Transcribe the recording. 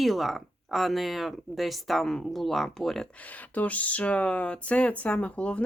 А не десь там була поряд. Тож це саме головне.